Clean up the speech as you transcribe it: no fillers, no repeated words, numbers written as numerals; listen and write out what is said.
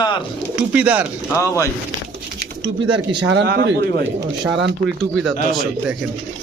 টুপিদার। হ্যাঁ ভাই। টুপিদার কি সাহারানপুরি? সাহারানপুরি ভাই। ও, সাহারানপুরি টুপিদার। দর্শক হ্যাঁ ভাই। দেখেন।